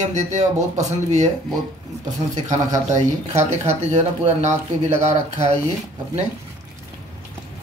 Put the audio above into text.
हम देते हैं और बहुत पसंद भी है, बहुत पसंद से खाना खाता है ये। खाते खाते जो है ना पूरा नाक पे भी लगा रखा है ये अपने।